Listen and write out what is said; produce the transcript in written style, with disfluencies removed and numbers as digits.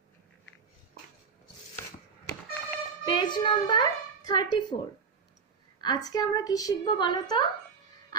Page number 34। আজকে আমরা কি শিখবো বলো তো?